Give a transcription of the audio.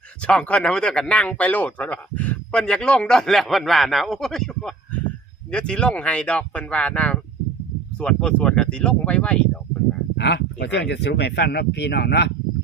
สองคนนะ เพิ่นก็นั่งไปโลด เพิ่นว่า เพิ่นอยากลงดอนแล้ว เพิ่นว่านะ โอ้ย เดี๋ยวสิลงให้ดอก เพิ่นว่านะ สวดบ่สวดก็สิลงไวๆ ดอก เพิ่นว่า เอา พอเที่ยงจะสรุปให้ฟังเนาะพี่น้องเนาะ